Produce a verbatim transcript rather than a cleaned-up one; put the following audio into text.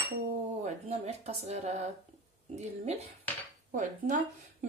وعندنا معلقه صغيرة ديال الملح، وعندنا.